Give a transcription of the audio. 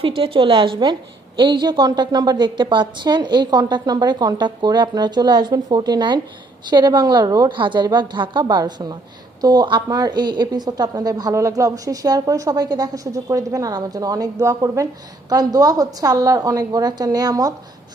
ফিটে চলে আসবেন। এই যে কন্ট্যাক্ট নাম্বার দেখতে পাচ্ছেন, এই কন্ট্যাক্ট নাম্বারে কন্ট্যাক্ট করে আপনারা চলে আসবেন 49 শেরেবাংলা রোড, হাজারীবাগ, ঢাকা 1209। তো আপনার এই এপিসোডটা আপনাদের ভালো লাগলে অবশ্যই শেয়ার করে সবাইকে দেখার সুযোগ করে দিবেন, আর আমার জন্য অনেক দোয়া করবেন, কারণ দোয়া হচ্ছে আল্লাহর অনেক বড় একটা নেয়ামত।